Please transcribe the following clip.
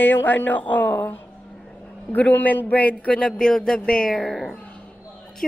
Yung ano ko, groom and bride ko na Build a Bear.